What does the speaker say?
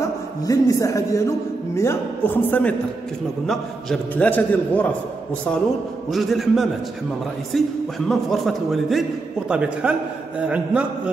اللي المساحة ديالو 105 متر. كيف ما قلنا جاب ثلاثة ديال الغرف وصالون وجوج ديال الحمامات، حمام رئيسي وحمام في غرفة الوالدين. وبطبيعة الحال عندنا.